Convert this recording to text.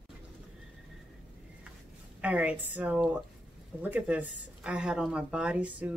All right, so look at this. I had on my bodysuit.